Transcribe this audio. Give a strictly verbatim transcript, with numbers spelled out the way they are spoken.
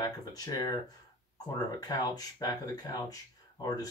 Back of a chair, corner of a couch, back of the couch, or just